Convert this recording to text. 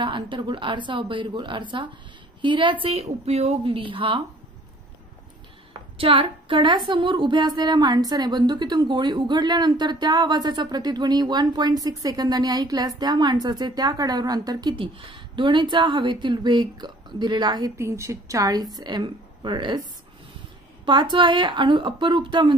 अंतर्गोल आरसा व बहिर्गोल आरसा. हिऱ्याचे उपयोग लिहा. 4. कड्यासमोर उभ्या असलेल्या माणसाने बंदुकीतून गोळी उघडल्यानंतर त्या आवाजाचा प्रतिध्वनी 1.6 सेकंदांनी ऐकल्यास त्या माणसाचे त्या कड्यावरून अंतर किती? ध्वनीचा हवेतील वेग दिलेला आहे 340 m/s. पाचवा आहे अपरूपता.